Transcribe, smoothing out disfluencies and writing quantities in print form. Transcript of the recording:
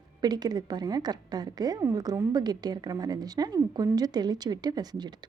பிடிக்கிறதுக்கு பாருங்கள் கரெக்டாக இருக்குது. உங்களுக்கு ரொம்ப கெட்டியாக இருக்கிற மாதிரி இருந்துச்சுன்னா நீங்கள் கொஞ்சம் தெளித்து விட்டு பிசைஞ்சு எடுத்து.